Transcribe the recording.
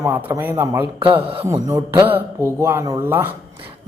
മാത്രമേ നമ്മൾക്ക് മുന്നോട്ട് പോകുവാനുള്ള.